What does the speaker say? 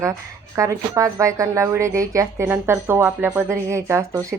कारण की पाच बायकांना विडे द्यायचे असते, नंतर तो आपल्या पदरी घ्यायचा असतो.